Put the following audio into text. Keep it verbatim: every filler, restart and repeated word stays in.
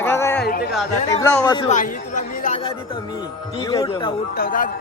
काय इथे का आता टेबला बसू. बाई, तुला मी जागा देतो मी. ठीक आहे, उठतो उठतो.